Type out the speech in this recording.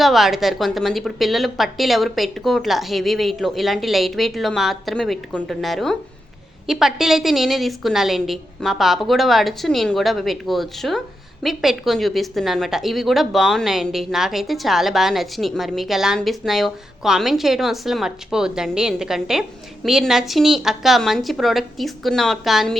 వాడతారు కొంతమంది. ఇప్పుడు పిల్లలు పట్టీలు ఎవరు పెట్టుకోవట్లా హెవీ వెయిట్లో, ఇలాంటి లైట్ వెయిట్లో మాత్రమే పెట్టుకుంటున్నారు. ఈ పట్టీలు అయితే నేనే తీసుకున్నాలేండి, మా పాప కూడా వాడచ్చు, నేను కూడా పెట్టుకోవచ్చు. మీకు పెట్టుకొని చూపిస్తున్నాను అనమాట. ఇవి కూడా బాగున్నాయండి, నాకైతే చాలా బాగా నచ్చినాయి. మరి మీకు ఎలా అనిపిస్తున్నాయో కామెంట్ చేయడం అస్సలు మర్చిపోవద్దండి. ఎందుకంటే మీరు నచ్చినాయి అక్క, మంచి ప్రోడక్ట్ తీసుకున్నాం అక్క అని.